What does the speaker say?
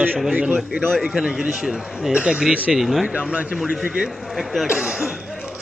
দর্শকের জন্য। এটা এখানে গ্রিসের। এটা গ্রিসেরই না? এটা আমরা আনছি মুড়ি থেকে 1 টাকা কিলো।